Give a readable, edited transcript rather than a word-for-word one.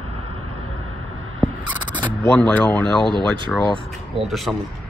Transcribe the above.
One light on, all the lights are off. Well, there's someone.